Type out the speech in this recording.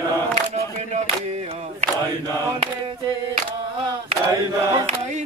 Wanapenda bia. Zaina. Zaina.